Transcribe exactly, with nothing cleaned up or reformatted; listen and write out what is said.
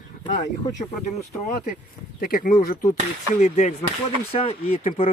А, і хочу продемонструвати, так як ми вже тут цілий день знаходимося і температура.